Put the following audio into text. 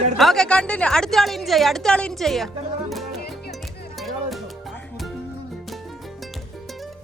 Okay, continue. അടുത്ത ആൾ in ചെയ്യാ, അടുത്ത ആൾ ഇൻ ചെയ്യാ.